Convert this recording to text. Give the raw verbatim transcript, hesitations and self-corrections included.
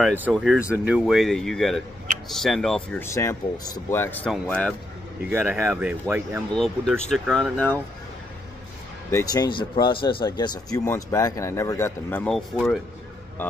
All right, so here's the new way that you gotta send off your samples to Blackstone Lab. You gotta have a white envelope with their sticker on it now. They changed the process, I guess, a few months back, and I never got the memo for it.